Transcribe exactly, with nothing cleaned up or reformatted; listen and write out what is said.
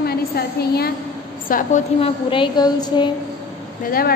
મારી સાથે અહીંયા સ્વાપોથીમાં પૂરાઈ ગયું છે. બધા.